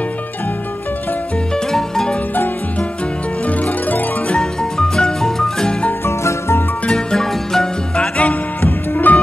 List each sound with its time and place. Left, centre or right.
1.5 s music: centre
3.4 s music: left
4.3 s music: centre
6.0 s music: left
6.9 s music: centre
8.6 s music: left